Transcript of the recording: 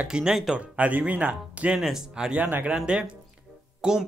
Akinator, adivina quién es Ariana Grande.